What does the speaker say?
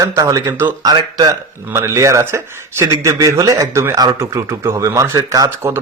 তাহলে কিন্তু আরেকটা মানে লেয়ার আছে, সেদিক দিয়ে বের হলে একদমই আরো টুকরো টুকরো হবে। মানুষের কাজ কত।